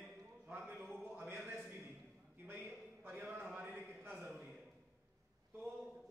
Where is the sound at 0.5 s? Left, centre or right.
Right.